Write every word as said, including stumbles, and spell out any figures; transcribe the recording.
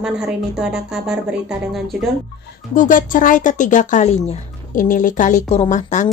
Hari ini tuh ada kabar berita dengan judul Gugat Cerai Ketiga Kalinya. Ini lika-liku rumah tangga.